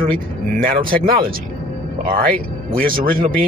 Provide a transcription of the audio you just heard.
Nanotechnology. All right, we as original beings.